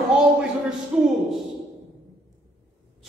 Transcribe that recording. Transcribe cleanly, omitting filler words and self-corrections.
Hallways of their schools.